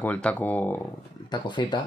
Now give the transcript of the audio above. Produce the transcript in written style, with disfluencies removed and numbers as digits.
El taco Z.